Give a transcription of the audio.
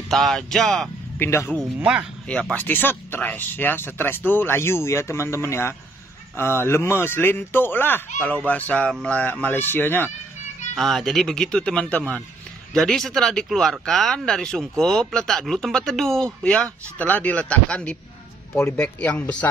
Kita aja pindah rumah ya pasti stres ya. Stres tuh layu ya teman-teman ya. Lemes, lentok lah kalau bahasa Malaysianya. Jadi begitu teman-teman. Jadi setelah dikeluarkan dari sungkup, letak dulu tempat teduh ya. Setelah diletakkan di polybag yang besar.